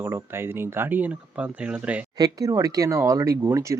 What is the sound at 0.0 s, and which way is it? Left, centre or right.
Speech, right.